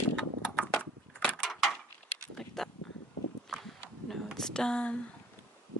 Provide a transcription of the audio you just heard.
Like that. Now it's done.